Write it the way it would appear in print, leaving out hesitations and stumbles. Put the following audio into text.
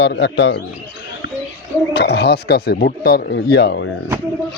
একটা হাস্ক আছে, ভুট্টার।